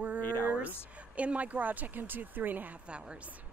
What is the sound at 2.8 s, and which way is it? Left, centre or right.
Speech, right.